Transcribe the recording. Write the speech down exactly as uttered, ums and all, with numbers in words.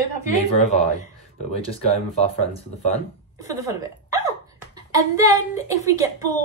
Have you? Neither have I. But we're just going with our friends for the fun. For the fun of it. Ah! And then if we get bored,